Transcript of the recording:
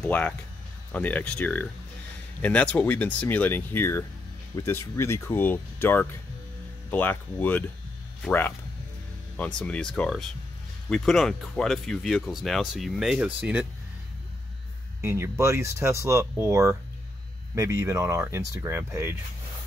Black on the exterior. And that's what we've been simulating here with this really cool dark black wood wrap on some of these cars. We put on quite a few vehicles now, so you may have seen it in your buddy's Tesla or maybe even on our Instagram page.